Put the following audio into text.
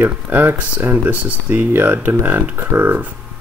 Of x, and this is the demand curve.